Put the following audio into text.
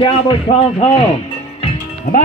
Cowboy calls home.